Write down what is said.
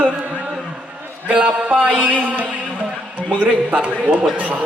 กลับไป มึงเร่งตัดหัวหมดทา